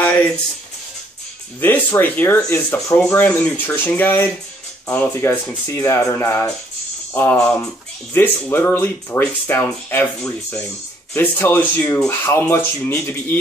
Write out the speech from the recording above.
Guides. This right here is the program and nutrition guide. I don't know if you guys can see that or not. This literally breaks down everything. This tells you how much you need to be